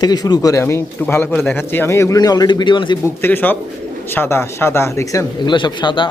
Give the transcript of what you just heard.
থেকে শুরু করে আমি একটু ভালো করে দেখাচ্ছি। আমি এগুলো নিয়ে অলরেডি ভিডিও বানাচ্ছি। বুক থেকে সব সাদা সাদা, দেখছেন, এগুলো সব সাদা।